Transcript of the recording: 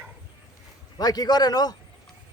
ভাই কি করেন ও?